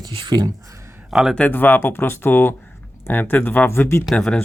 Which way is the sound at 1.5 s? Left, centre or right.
Left.